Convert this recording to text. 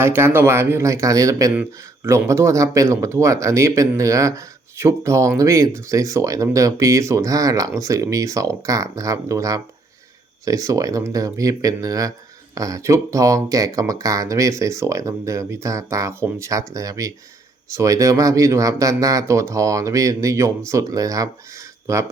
รายการต่อมาพี่รายการนี้จะเป็นหลวงพ่อทวดครับเป็นหลวงพ่อทวด อันนี้เป็นเนื้อชุบทองนะพี่สวยๆน้ำเดิมปี05หลังสือมีเสาอากาศนะครับ ดูครับ สวยๆน้ำเดิมพี่เป็นเนื้อ ชุบทองแก่กรรมการนะพี่สวยๆน้ำเดิมพี่หน้าตาคมชัดเลยครับพี่ สวยเดิมมากพี่ดูครับ ด้านหน้าตัวทองนะพี่นิยมสุดเลยครับดูครับ